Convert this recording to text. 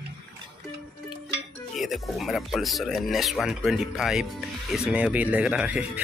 ये देखो मेरा पल्सर NS 125, इसमें अभी लग रहा है।